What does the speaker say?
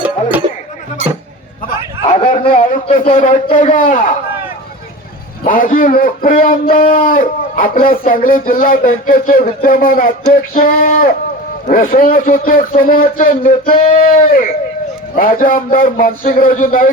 आदरणीय आयुक्त साहेब, ऐकताय का? माजी लोकप्रिय आमदार, आपल्या सांगली जिल्हा बँकेचे विद्यमान अध्यक्ष, विश्वास उद्योग समूहाचे नेते, माजी आमदार मानसिंगरावजी नाईक.